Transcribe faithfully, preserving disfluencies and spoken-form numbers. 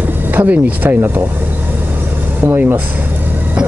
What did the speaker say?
食べに行きたいなと思います。